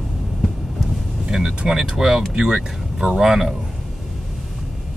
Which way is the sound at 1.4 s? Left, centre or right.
Centre.